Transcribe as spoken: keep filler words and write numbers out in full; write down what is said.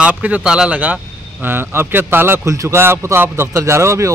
आपके जो ताला लगा, अब क्या ताला खुल चुका है आपको, तो आप दफ्तर जा रहे हो अभी?